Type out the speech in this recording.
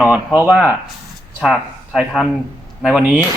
นอน เพราะว่า ฉากถ่ายทำในวันนี้